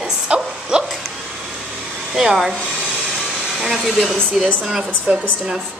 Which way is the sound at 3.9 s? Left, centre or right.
Centre.